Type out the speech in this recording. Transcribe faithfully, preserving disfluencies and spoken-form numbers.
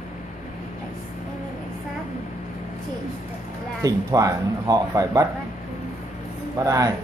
Cảnh sát chỉ là Thỉnh thoảng họ phải bắt bắt ai?